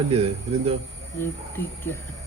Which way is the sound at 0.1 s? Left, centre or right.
Centre.